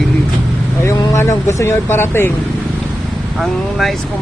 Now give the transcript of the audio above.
O yung ano gusto nyo iparating. Ang nais kong